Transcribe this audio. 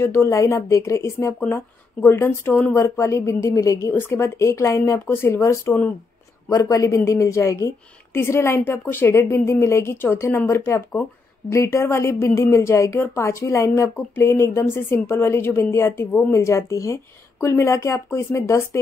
जो दो लाइन आप देख रहे हैं इसमें आपको ना golden stone work वाली बिंदी मिलेगी। उसके बाद एक लाइन में आपको silver stone work वाली बिंदी मिल जाएगी। तीसरे लाइन पे आपको शेडेड बिंदी मिलेगी। चौथे नंबर पे आपको ग्लिटर वाली बिंदी मिल जाएगी और पांचवी लाइन में आपको प्लेन एकदम से सिंपल वाली जो बिंदी आती है वो मिल जाती है। कुल मिला के आपको इसमें 10।